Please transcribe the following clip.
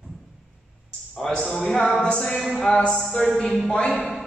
Okay, so we have the same as 13 point.